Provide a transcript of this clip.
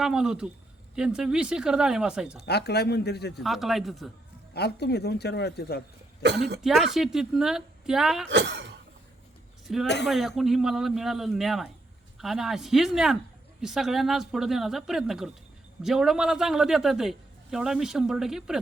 कामाला होतो, त्यांचं 20 एकर डाळिंब असायचं. आकलाय मंदिरच्या तिथं. आकलाय तिथं. आलतो मी दोन चार वेळा तिथं आलतो. आणि त्या शेतीतनं त्या श्रीराज भैयाकून ही मला मिळालं ज्ञान आहे आणि हीच ज्ञान मी सगळ्यांना आज पुढे देण्याचा प्रयत्न करतोय. जेवढं मला चांगलं देता येतंय तेवढा मी 100% प्रयत्न.